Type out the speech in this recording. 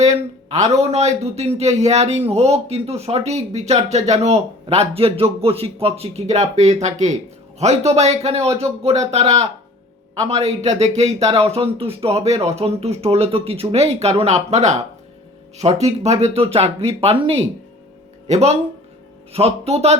আরও নয় দু তিনটে হিয়ারিং হোক, কিন্তু সঠিক বিচারটা যেন রাজ্যের যোগ্য শিক্ষক শিক্ষিকারা পেয়ে থাকে। হয়তোবা এখানে অযোগ্যরা তারা আমার এইটা দেখেই তারা অসন্তুষ্ট হবেন। অসন্তুষ্ট হলে তো কিছু নেই, কারণ আপনারা সঠিকভাবে তো চাকরি পাননি এবং সত্যতা।